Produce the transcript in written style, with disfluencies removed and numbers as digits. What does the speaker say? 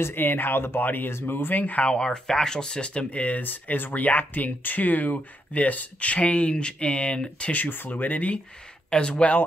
In how the body is moving, how our fascial system is reacting to this change in tissue fluidity, as well.